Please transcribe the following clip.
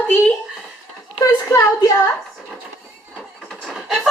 To jest Klaudia.